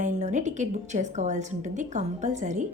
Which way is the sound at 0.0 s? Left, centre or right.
Right.